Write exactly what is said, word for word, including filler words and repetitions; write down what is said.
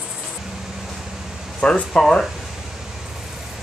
First part.